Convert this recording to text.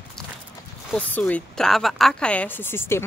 Possui trava AKS, sistema